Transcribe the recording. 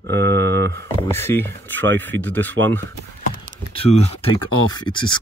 We see, try fit this one to take off. It is